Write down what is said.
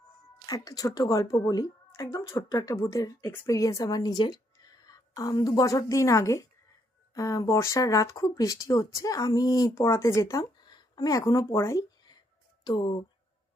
একটা ছোট্ট গল্প বলি, একদম ছোট্ট একটা ভূতের এক্সপিরিয়েন্স আমার নিজের। 2 বছর দিন আগে বর্ষার রাত, খুব বৃষ্টি হচ্ছে, আমি পড়াতে যেতাম, আমি এখনও পড়াই। তো।